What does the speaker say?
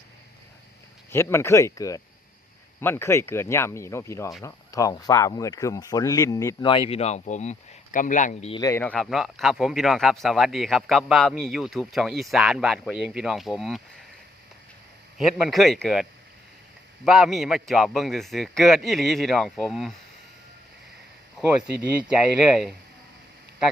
เห็ดมันเคยเกิด มันเคยเกิดยามนี้เนาะพี่น้องเนาะ ท้องฟ้ามืดครึ้ม ฝนรินนิดหน่อยพี่น้องผม กำลังดีเลยเนาะครับเนาะ ครับผมพี่น้องครับ สวัสดีครับ กับบ่าวมียูทูบช่องอีสานบ้านข่อยเองพี่น้องผม เห็ดมันเคยเกิด บ่าวมีมาจอบเบิ่งซื่อๆ เกิดอีหลีพี่น้องผม โคตรสิดีใจเลย